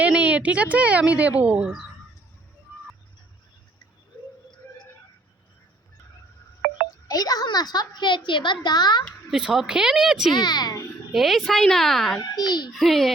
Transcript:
নে, ঠিক আছে, আমি দেবো। এই দেখো মা, সব খেয়েছে, এবার দাও। তুই সব খেয়ে নিয়েছিস? হ্যাঁ। এই সাইনাল। কি?